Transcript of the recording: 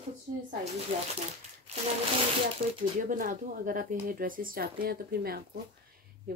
कुछ sizes left हैं, तो मैंने कहा कि आपको एक वीडियो बना दूँ। अगर आप ये ड्रेसेस चाहते हैं तो फिर मैं आपको ये।